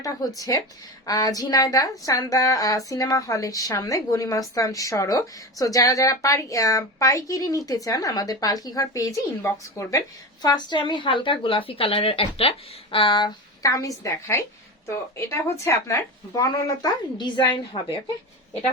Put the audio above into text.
হচ্ছে ঝিনাইদহ চান্দা সিনেমা হলের সামনে, গনিমাস্তান সড়ক। সো যারা যারা পাইকারি নিতে চান আমাদের পালকিঘর পেজে ইনবক্স করবেন। ফার্স্টে আমি হালকা গোলাপি কালারের একটা কামিজ দেখাই। তো এটা হচ্ছে আপনার বনলতা ডিজাইন হবে, ওকে। এটা।